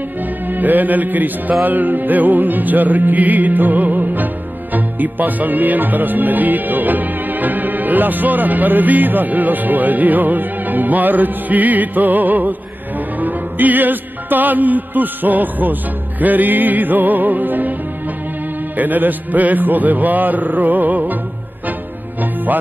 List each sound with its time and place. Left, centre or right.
0.5 s music: right
18.8 s music: right